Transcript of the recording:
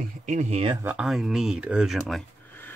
In here that I need urgently.